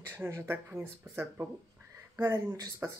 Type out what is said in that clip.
Że tak powiem, spacer po galerii, czy spacer.